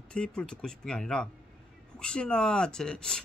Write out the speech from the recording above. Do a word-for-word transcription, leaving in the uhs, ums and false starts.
테이프를 듣고 싶은 게 아니라 혹시나 제.